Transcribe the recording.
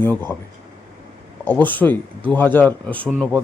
নিয়োগ হবে। অবশ্যই 2000 শূন্য পদ।